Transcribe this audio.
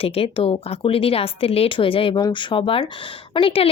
থেকে। তো কাকুলিদির আসতে লেট হয়ে যায় এবং সবার অনেকটা।